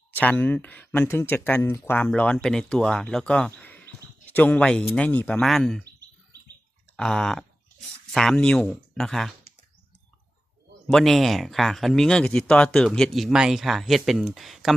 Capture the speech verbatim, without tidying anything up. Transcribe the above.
ชั้น มันถึงจะกันความร้อนไปในตัว แล้วก็ จงไว้ในนี่ประมาณ อ่า สามนิ้วนะคะ บ่แน่ค่ะคันมีเงินก็สิต่อเติมเฮ็ดอีกใหม่ค่ะเฮ็ดเป็นกำ